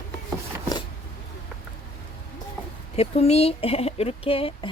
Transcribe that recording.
대품이 이렇게.